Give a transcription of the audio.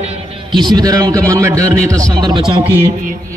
किसी भी तरह उनके मन में डर नहीं था, शानदार बचाव किए।